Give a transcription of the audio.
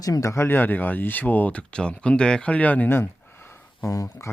입니다. 칼리아리가 25득점. 근데 칼리아리는